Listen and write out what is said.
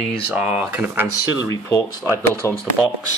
These are kind of ancillary ports that I built onto the box.